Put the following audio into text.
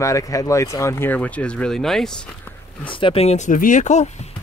Automatic headlights on here, which is really nice. And stepping into the vehicle,